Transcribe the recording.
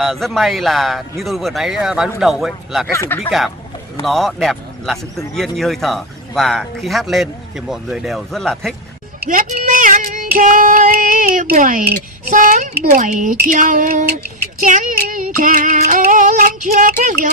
Rất may là như tôi vừa nãy nói lúc đầu ấy, là cái sự mỹ cảm nó đẹp là sự tự nhiên như hơi thở, và khi hát lên thì mọi người đều rất là thích. Biết mấy ăn chơi buổi sớm buổi chiều, chén trà ô long chưa có rượu.